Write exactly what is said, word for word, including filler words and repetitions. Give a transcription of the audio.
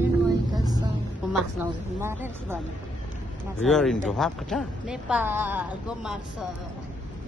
भएका छौँ। मास्क लाउँछु मारेर भन्नु। We are in Doha, Qatar. नेपालको मास्क।